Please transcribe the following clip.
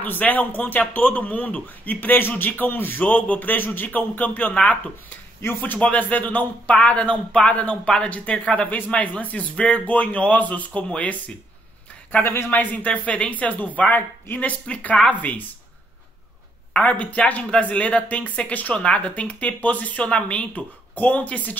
Erram contra todo mundo e prejudicam um jogo, prejudicam um campeonato. E o futebol brasileiro não para, não para, não para de ter cada vez mais lances vergonhosos como esse. Cada vez mais interferências do VAR inexplicáveis. A arbitragem brasileira tem que ser questionada, tem que ter posicionamento contra esse